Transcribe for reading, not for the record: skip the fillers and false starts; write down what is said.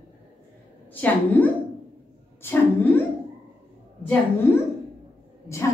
ಚಂ, ಛಂ, ಜಂ, ಝಂ.